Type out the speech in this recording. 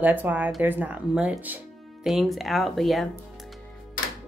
That's why there's not much things out, but yeah.